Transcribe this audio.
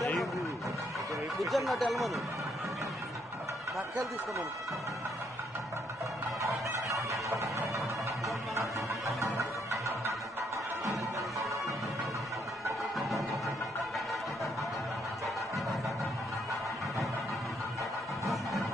బుజ్జన్నట్టు వెళ్ళమను, పక్కెళ్ళి తీసుకోమను.